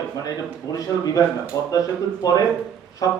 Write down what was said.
মানে এটা বরিশাল বিভাগ না, পদ্মা সেতুর পরে সব।